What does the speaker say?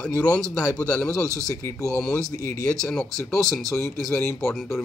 Neurons of the hypothalamus also secrete two hormones, the ADH and oxytocin. So it is very important to